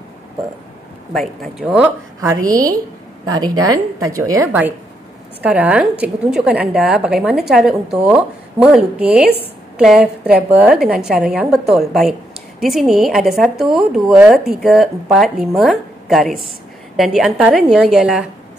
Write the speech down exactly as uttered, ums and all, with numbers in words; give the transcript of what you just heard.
Baik, tajuk, hari, tarikh dan tajuk ya. Baik. Sekarang cikgu tunjukkan anda bagaimana cara untuk melukis clef treble dengan cara yang betul. Baik. Di sini ada satu, dua, tiga, empat, lima garis. Dan di antaranya ialah